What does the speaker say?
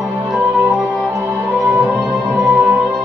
(no speech)